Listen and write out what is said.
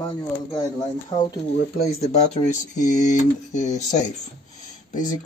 Manual guideline how to replace the batteries in safe. Basically,